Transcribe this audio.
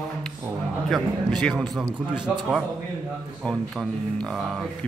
Und ja, wir sehen uns noch in Grundwissen 2 und dann gibt